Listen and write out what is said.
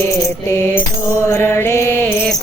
તે દોરડે.